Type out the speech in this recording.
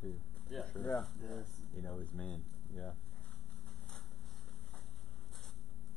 Too. Yeah. Sure. Yeah. Yes. You know his men. Yeah.